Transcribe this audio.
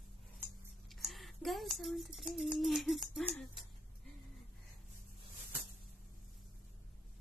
Guys, I want to drink.